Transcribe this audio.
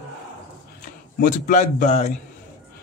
Multiplied by.